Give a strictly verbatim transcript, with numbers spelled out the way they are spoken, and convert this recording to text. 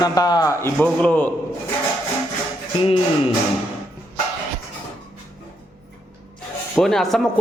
అంట ఈ బోగులు. హ్మ్. పోనీ అస్సమ్మ.